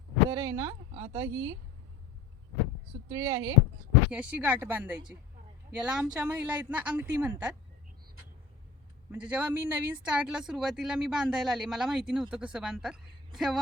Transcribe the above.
तर आहे ना, आता ही सुतळी आहे, ही अशी गाठ बांधायची. याला आमच्या महिला आहेत ना अंगठी म्हणतात. म्हणजे जेव्हा मी नवीन स्टार्टला सुरुवातीला मी बांधायला आले, मला माहिती नव्हतं कसं बांधतात तेव्हा.